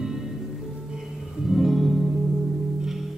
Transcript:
(no speech)